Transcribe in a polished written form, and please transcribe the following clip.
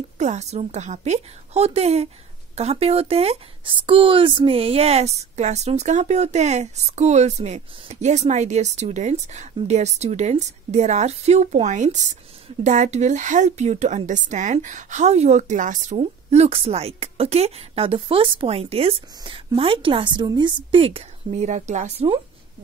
Classroom कहाँ पे होते हैं? कहाँ पे होते हैं? स्कूल्स में। यस, क्लासरूम्स कहाँ पे होते हैं? स्कूल्स में। Yes my dear students, there are few points that will help you to understand how your classroom looks like. Okay, now the first point is, my classroom is big. मेरा classroom